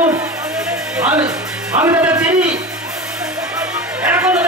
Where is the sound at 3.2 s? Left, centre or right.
Centre.